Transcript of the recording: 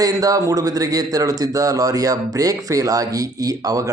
ಮೂಡುಬಿದಿರೆಗೆ ತೆರಳುತ್ತಿದ್ದ ಲಾರಿಯ break fail ಆಗಿ ಈ ಅವಘಡ.